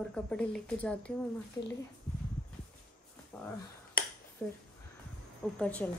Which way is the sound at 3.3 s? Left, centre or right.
Centre.